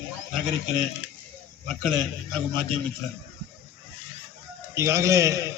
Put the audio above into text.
ನಾಗರಿಕರೇ, ಮಕ್ಕಳೇ ಹಾಗೂ ಮಾಧ್ಯಮ ಮಿತ್ರರೇ, ಈಗಾಗಲೇ.